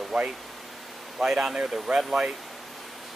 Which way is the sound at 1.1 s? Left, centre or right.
Centre.